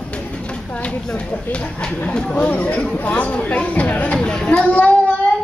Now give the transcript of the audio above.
The Lord.